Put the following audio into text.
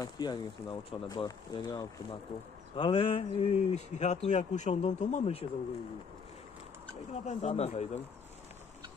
Kija nie są nauczone, bo ja nie mam automatu. Ale ja tu jak usiądą, to mamy siedzą. Same wejdą.